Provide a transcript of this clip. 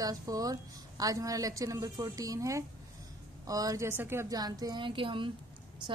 Class 4। आज हमारा lecture number 14 है और जैसा कि आप जानते हैं कि हम।